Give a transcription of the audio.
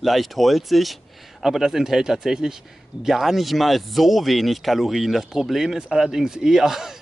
Leicht holzig, aber das enthält tatsächlich gar nicht mal so wenig Kalorien. Das Problem ist allerdings eher,